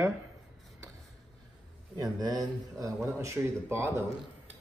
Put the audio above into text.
And then why don't I show you the bottom.